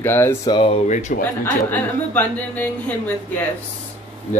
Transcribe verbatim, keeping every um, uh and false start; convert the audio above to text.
Guys, so Rachel wants me to open. I'm, I'm abandoning him with gifts. Yeah.